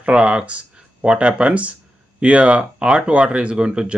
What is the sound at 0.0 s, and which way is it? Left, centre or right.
Speech, right.